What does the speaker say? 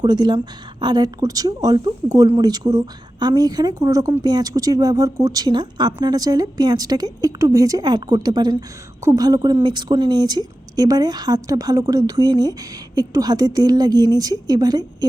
করে দিলাম। আর অ্যাড করছি অল্প গোলমরিচ গুঁড়ো। আমি এখানে কোনো রকম পেঁয়াজ কুচির ব্যবহার করছি না, আপনারা চাইলে পেঁয়াজটাকে একটু ভেজে অ্যাড করতে পারেন। খুব ভালো করে মিক্স করে নিয়েছি। এবারে হাতটা ভালো করে ধুয়ে নিয়ে একটু হাতে তেল লাগিয়ে নিয়েছি। এবারে।